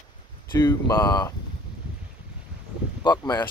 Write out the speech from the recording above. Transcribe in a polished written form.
To my Buckmaster.